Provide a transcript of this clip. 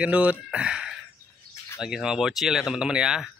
Gendut. Lagi sama bocil ya teman-teman ya.